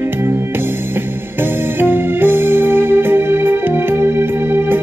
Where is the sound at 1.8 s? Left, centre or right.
Right.